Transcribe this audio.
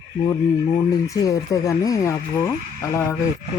మూడు నుంచి ఏరితే కానీ అవ్వవు, అలాగే ఎక్కువ.